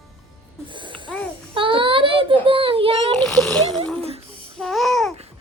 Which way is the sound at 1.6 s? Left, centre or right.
Centre.